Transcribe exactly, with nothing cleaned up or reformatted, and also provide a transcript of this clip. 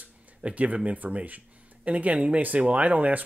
that give him information. And again, you may say, well, I don't ask.